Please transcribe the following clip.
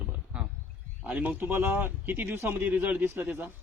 हा. आणि मग तुम्हाला किती दिवसामध्ये रिझल्ट दिसला त्याचा?